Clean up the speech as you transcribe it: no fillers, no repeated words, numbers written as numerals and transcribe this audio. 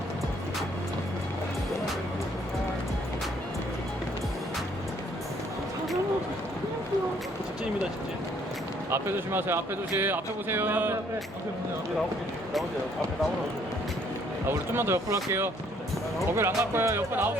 직진입니다, 직진. 앞에 조심하세요. 앞에 조심. 앞에 보세요. 앞에 보세요. 나오세요. 앞에 나오라고. 아, 우리 좀만 더 옆으로 갈게요. 거길 안 갈 거예요. 옆으로 나오세요.